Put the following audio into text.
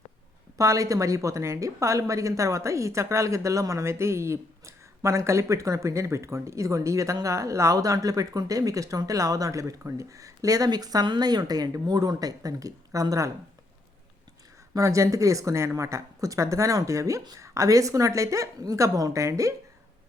పాలైతే మరిగిపోతున్నాయండి. పాలు మరిగిన తర్వాత ఈ చక్రాల గిద్దల్లో మనమైతే ఈ మనం కలిపి పెట్టుకున్న పిండిని పెట్టుకోండి. ఇదిగోండి, ఈ విధంగా లావు దాంట్లో పెట్టుకుంటే మీకు ఇష్టం ఉంటే లావు దాంట్లో పెట్టుకోండి, లేదా మీకు సన్నవి ఉంటాయండి, 3 ఉంటాయి దానికి రంధ్రాలు, మనం జంతికలు వేసుకున్నాయి అనమాట. కొంచెం పెద్దగానే ఉంటాయి అవి. అవి వేసుకున్నట్లయితే ఇంకా బాగుంటాయండి.